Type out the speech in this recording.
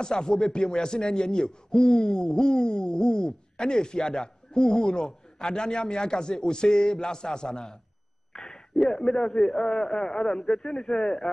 Stars bɛpie mu, yɛse na ɛneɛ nie huu huu huu, ɛne efiada huu huu no adane ame aka sɛ ose Black Stars anaa? Yeah, meda se Adam, the thing is.